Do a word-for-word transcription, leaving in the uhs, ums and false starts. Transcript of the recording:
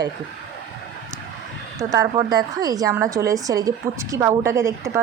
আর কি। তো তারপর দেখো, এই যে আমরা চলে এসেছি, আর এই যে পুচকি বাবুটাকে দেখতে পাচ্ছ।